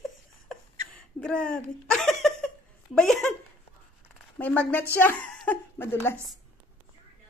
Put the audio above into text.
Grabe. Bayan. May magnet siya. Madulas.